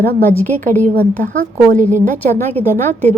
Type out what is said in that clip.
ಮಜ್ಜಿಗೆ ಕಡಿಯುವಂತಹ ಕೋಲಿನಿಂದ ಚೆನ್ನಾಗಿ ಇದನ್ನು.